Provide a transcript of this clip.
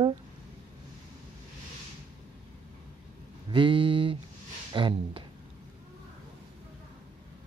The end.